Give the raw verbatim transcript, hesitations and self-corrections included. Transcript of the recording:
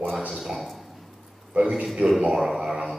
One access point. But we can build more around.